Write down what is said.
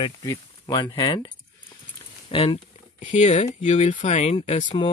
With one hand, and here you will find a small